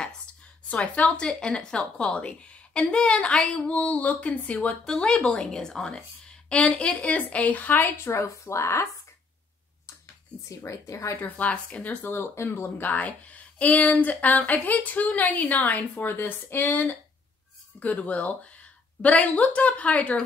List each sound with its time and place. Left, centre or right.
0.7 s a woman's voice: left
4.8 s a woman's voice: centre; by 8.8 s left
10.6 s speech: left
11.2 s speech: left
12.1 s speech: left
12.9 s speech: left
17.7 s a woman's voice: left